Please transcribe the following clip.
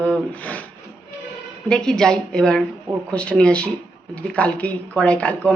দেখি যাই, এবার ওর খোঁজটা নিয়ে আসি। যদি কালকেই করায়, কালকেও।